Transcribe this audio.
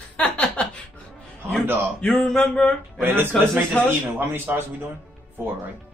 Heimdall. You remember? Wait, let's make this even. How many stars are we doing? 4, right?